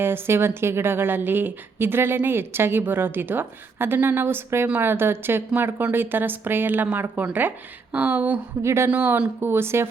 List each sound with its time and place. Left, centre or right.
0.0 s speech: right
8.6 s a woman's voice: right
8.9 s speech: centre
9.5 s a woman's voice: right